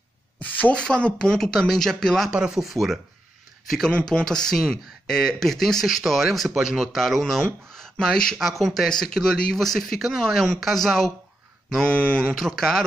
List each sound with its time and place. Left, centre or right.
0.4 s a sound: centre
0.8 s speech: centre
2.3 s speech: centre
3.9 s speech: centre
12.4 s speech: centre